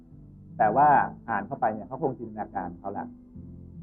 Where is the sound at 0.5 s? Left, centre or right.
Left.